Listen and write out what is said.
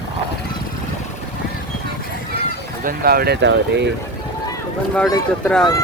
गगनबावड्यात आहो रे. गगनबावडे जत्रा.